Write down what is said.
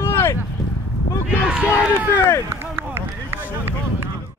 Go side of him!